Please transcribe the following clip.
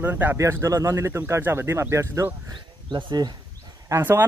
Tangte aber si dolo, non nelitum karjap adim aber si do. Lasi angsong an.